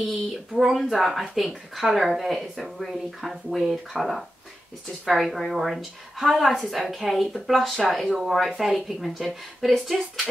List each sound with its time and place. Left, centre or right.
0.1 s speech: centre